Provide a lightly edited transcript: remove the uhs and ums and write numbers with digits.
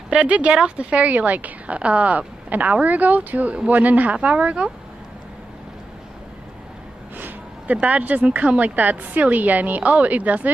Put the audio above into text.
But I did get off the ferry like an hour ago, to 1.5 hour ago. The badge doesn't come like that, silly Jenny. Oh, it doesn't?